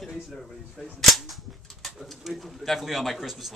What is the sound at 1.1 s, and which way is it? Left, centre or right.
Cap gun, centre.